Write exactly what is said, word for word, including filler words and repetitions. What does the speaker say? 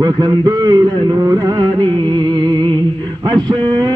وخنديل نوراني.